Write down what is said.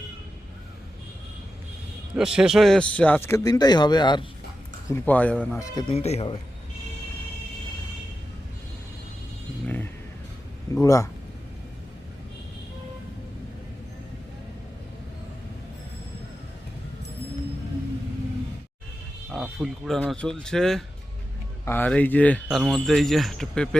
শেষ হয়ে এসছে, আজকের দিনটাই হবে, আর ফুল পাওয়া যাবে না, আজকের দিনটাই হবে। গুড়া। ফুল কুড়ানো চলছে। আর এই যে তার মধ্যে এই যে একটা পেঁপে।